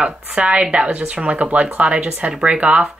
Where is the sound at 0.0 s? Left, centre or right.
Right.